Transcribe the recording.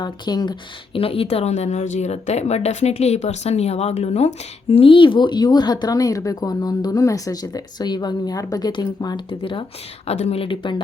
king, ಈ ಥರ ಒಂದು ಎನರ್ಜಿ ಇರುತ್ತೆ. ಬಟ್ ಡೆಫಿನೆಟ್ಲಿ ಈ ಪರ್ಸನ್ ಯಾವಾಗ್ಲೂ ನೀವು ಇವ್ರ ಹತ್ರನೇ ಇರಬೇಕು ಅನ್ನೋ ಒಂದು ಮೆಸೇಜ್ ಇದೆ. ಸೊ ಇವಾಗ ನೀವು ಯಾರ ಬಗ್ಗೆ ಥಿಂಕ್ ಮಾಡ್ತಿದ್ದೀರಾ, ಅದ್ರ ಮೇಲೆ ಡಿಪೆಂಡ್.